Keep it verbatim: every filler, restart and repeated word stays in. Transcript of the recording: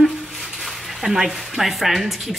And like my friend keeps